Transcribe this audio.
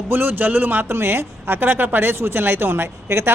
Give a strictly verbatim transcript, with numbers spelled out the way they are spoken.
మబ్బులు జల్లులు మాత్రమే అక్కడక్కడ పడే సూచనలు అయితే ఉన్నాయి. ఇక.